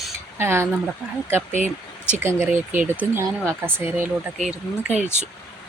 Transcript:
നമ്മുടെ പാൽക്കപ്പയും ചിക്കൻ കറിയൊക്കെ എടുത്തു. ഞാനും ആ കസേരയിലോട്ടൊക്കെ ഇരുന്ന് കഴിച്ചു.